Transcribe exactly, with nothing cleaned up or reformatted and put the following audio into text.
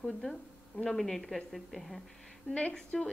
खुद नॉमिनेट कर सकते हैं। नेक्स्ट जो।